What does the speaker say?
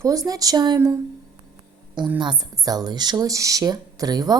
Позначаємо. У нас залишилось ще 3 вагони.